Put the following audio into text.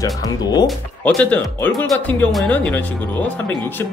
강도. 어쨌든 얼굴 같은 경우에는 이런 식으로 360도.